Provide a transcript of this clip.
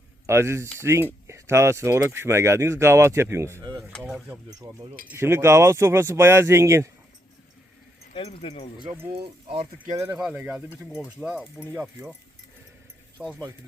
Aziz'in tarlasına orak biçmeye geldiniz. Kahvaltı yapıyorsunuz. Evet, kahvaltı yapılıyor şu anda hocam. Şimdi kahvaltı sofrası bayağı zengin. Elimizde ne olur? Hocam bu artık gelenek haline geldi. Bütün komşular bunu yapıyor. Çalışmak.